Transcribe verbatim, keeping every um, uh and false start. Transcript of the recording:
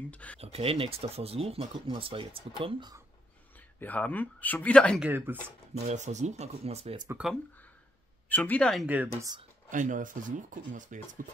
Okay, nächster Versuch. Mal gucken, was wir jetzt bekommen. Wir haben schon wieder ein gelbes. Neuer Versuch. Mal gucken, was wir jetzt bekommen. Schon wieder ein gelbes. Ein neuer Versuch. Gucken, was wir jetzt bekommen.